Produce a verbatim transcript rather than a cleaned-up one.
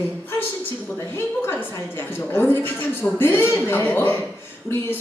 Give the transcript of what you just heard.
훨씬 지금보다 행복하게 살지 않을까. 그죠. 오늘이 가장 좋은 네, 네, 네. 우리.